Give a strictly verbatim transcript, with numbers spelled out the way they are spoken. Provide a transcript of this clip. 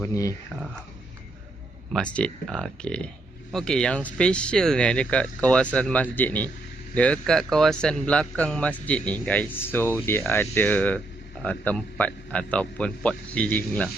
Ni uh, masjid. Okey. Okey, yang special ni dekat kawasan masjid ni, dekat kawasan belakang masjid ni guys, so dia ada uh, tempat ataupun pot healing lah.